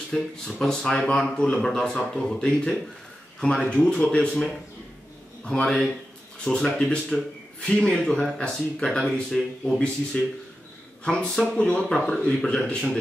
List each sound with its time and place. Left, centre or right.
0.1 s speech: centre